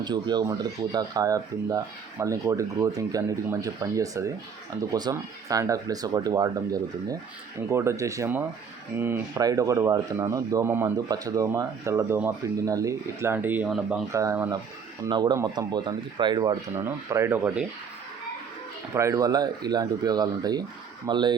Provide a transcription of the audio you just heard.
మంచి ఉపయోగం ఉంటుంది. పూత, కాయ, పింద, మళ్ళీ ఇంకోటి గ్రోతింగ్కి అన్నిటికీ మంచిగా పనిచేస్తుంది. అందుకోసం ఫ్యాంటాక్ ప్లస్ ఒకటి వాడడం జరుగుతుంది. ఇంకోటి వచ్చేసి ఏమో ప్రైడ్ ఒకటి వాడుతున్నాను. దోమ మందు, పచ్చదోమ, తెల్లదోమ, పిండి నల్లి ఇట్లాంటివి ఏమైనా బంక ఏమైనా ఉన్నా కూడా మొత్తం పోతుంది. ప్రైడ్ వాడుతున్నాను. ప్రైడ్ ఒకటి, ప్రైడ్ వల్ల ఇలాంటి ఉపయోగాలు ఉంటాయి. మళ్ళీ.